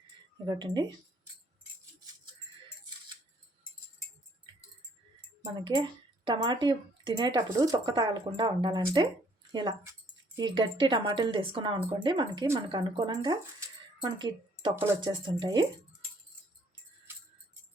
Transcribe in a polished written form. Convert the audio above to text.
ఇగోటండి, మనకి టమాటీ తినేటప్పుడు తొక్క తగలకుండా ఉండాలంటే ఇలా ఈ గట్టి టమాటీలు తీసుకున్నాం అనుకోండి, మనకు అనుకూలంగా మనకి తొక్కలు వచ్చేస్తుంటాయి.